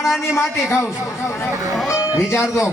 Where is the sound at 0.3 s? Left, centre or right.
Left.